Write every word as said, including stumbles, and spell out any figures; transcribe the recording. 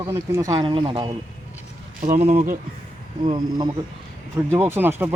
ഒക്കെ നിൽക്കുന്ന സാധനങ്ങൾ നടാവുള്ളൂ. അതാകുമ്പോൾ നമുക്ക് ഉം, നമുക്ക് ഫ്രിഡ്ജ് ബോക്സ് നഷ്ടപ്പെടും.